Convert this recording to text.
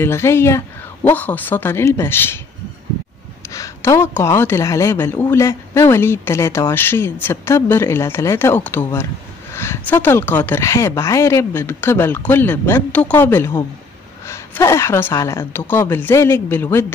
للغاية وخاصة المشي. توقعات العلامة الأولى مواليد 23 سبتمبر إلى 3 أكتوبر. ستلقى ترحاب عارم من قبل كل من تقابلهم، فاحرص على أن تقابل ذلك بالود.